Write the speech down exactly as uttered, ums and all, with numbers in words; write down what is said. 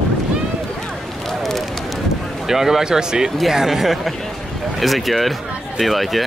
You wanna go back to our seat? Yeah. Is it good? Do you like it?